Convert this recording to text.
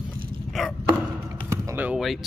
A little weight.